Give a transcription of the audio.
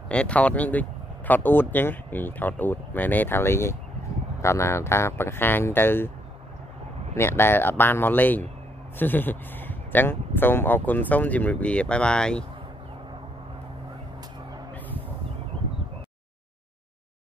អេថតនេះដូចថតអួតអញ្ចឹង ថតអួតមែនទេថាលេងទេ គាត់ថាបង្ហាញទៅអ្នកដែលអត់បានមកលេង។ អញ្ចឹងសូមអរគុណ សូមជម្រាបលា បាយបាយ។